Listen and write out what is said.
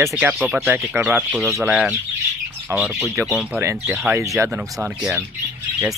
जैसे कि आपको पता है कि कल रात को ज़लज़ला आया और कुछ जगहों पर इंतहाई ज़्यादा नुकसान किया है। जैसे।